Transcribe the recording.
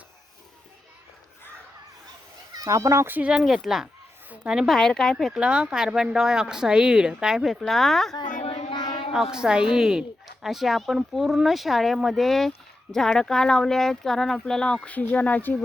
आपण ऑक्सिजन घेतला आणि बाहेर काय फेकलं? Carbon dioxide. काय फेकला? ऑक्साईड. असे आपण पूर्ण शाळेमध्ये झाडं का लावले आहेत? कारण आपल्याला ऑक्सिजनाची.